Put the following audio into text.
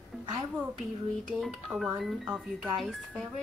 I will be reading one of you guys' favorite.